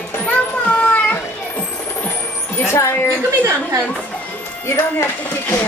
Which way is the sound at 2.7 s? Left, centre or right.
Left.